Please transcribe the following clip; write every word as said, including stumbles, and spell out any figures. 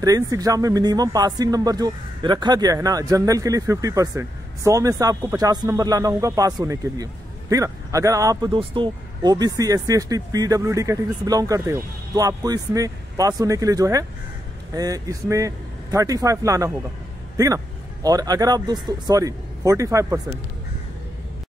Trains exam में minimum passing number जो रखा गया है ना जनरल के लिए फिफ्टी परसेंट, सौ में से आपको पचास नंबर लाना होगा पास होने के लिए, ठीक है ना। अगर आप दोस्तों O B C, S C, S T, P W D category से बिलोंग करते हो तो आपको इसमें पास होने के लिए जो है इसमें थर्टी फाइव लाना होगा, ठीक है ना। और अगर आप दोस्तों sorry forty five percent.